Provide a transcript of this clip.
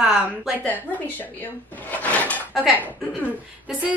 Let me show you. Okay, this is